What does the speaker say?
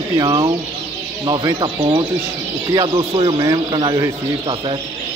Campeão, 90 pontos. O criador sou eu mesmo, Canário Recife, tá certo?